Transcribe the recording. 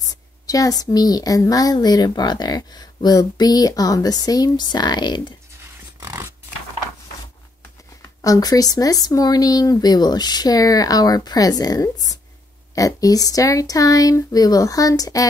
Just me and my little brother will be on the same side. On Christmas morning, we will share our presents. At Easter time, we will hunt.